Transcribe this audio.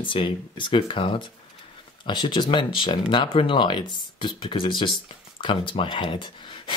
See, it's a good card. I should just mention Nabrun Lights, just because it's just coming to my head.